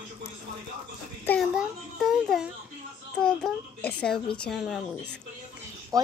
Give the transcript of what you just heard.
Esse é o beat da minha música.